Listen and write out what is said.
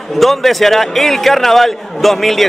Donde se hará el Carnaval 2019.